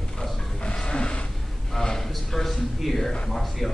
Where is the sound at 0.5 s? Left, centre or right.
Centre.